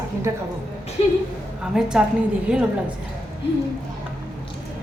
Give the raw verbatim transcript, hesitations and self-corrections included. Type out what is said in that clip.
চাটনিটা খাবো, আমের চাটনি দেখেই লোভ লাগছে।